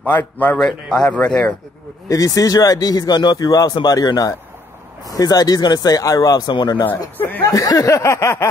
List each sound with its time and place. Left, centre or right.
0.0 s a man's voice: left
0.6 s speech: centre
2.0 s speech: left
3.8 s speech: left
6.5 s speech: left
7.4 s a sound: left